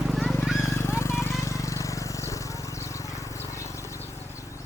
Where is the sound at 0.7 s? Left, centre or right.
Left.